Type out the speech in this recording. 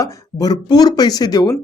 भरपूर पैसे देऊन.